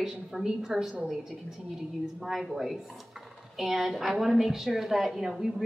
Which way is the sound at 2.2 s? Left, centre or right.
Centre.